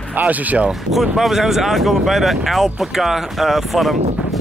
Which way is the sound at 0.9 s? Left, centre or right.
Centre.